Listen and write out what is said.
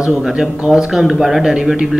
होगा। जब कॉस का हम दोबारा डेरिवेटिव।